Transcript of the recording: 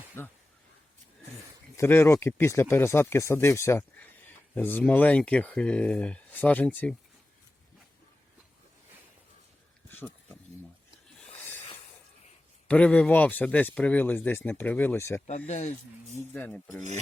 Да. 3 роки після пересадки садився з маленьких саджанців. Що ти там знімаєш? Прививався, десь привилось, десь не привилося. Та де ніде не привив.